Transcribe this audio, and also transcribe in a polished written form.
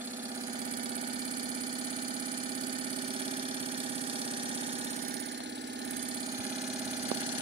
(no speech)